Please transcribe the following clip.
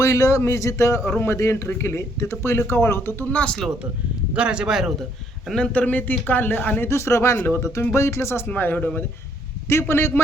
पहिलं मी जिथं रूममध्ये एंट्री केली तिथं पहिलं कवाळ होतं, तो नासलं होतं, घराच्या बाहेर होतं. आणि नंतर मी ती काढलं आणि दुसरं बांधलं होतं. तुम्ही बघितलंच असणार माझ्या व्हिडिओमध्ये. ते पण एक.